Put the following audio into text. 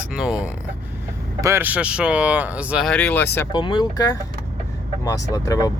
Ну, перше, що загорілася помилка. Масло треба.